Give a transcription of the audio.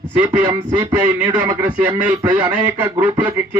CPM, CPI, New Democracy, ML అనేక గ్రూపులకి.